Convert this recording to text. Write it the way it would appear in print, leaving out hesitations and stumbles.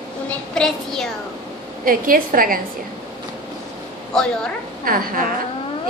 Una expresión. ¿Qué es fragancia? Olor. Ajá.